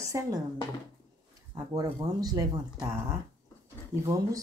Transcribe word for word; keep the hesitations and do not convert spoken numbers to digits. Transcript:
Selando. Agora, vamos levantar e vamos.